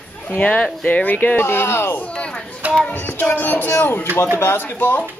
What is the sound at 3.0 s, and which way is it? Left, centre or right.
Speech, left.